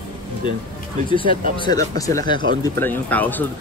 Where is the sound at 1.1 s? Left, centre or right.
Centre.